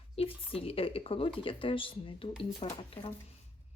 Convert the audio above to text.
І в цій колоді я теж знайду імператора.